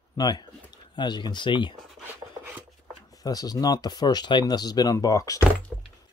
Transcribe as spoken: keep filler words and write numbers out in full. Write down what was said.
Now, as you can see, this is not the first time this has been unboxed.